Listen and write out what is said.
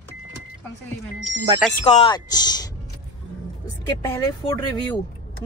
कौन सी ली मैंने? बटरस्कॉच। उसके पहले फूड रिव्यू।